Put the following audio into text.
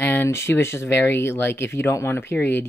And she was just very like, if you don't want a period,